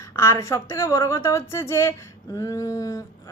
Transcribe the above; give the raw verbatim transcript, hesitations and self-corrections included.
আর সবথেকে বড় কথা হচ্ছে যে।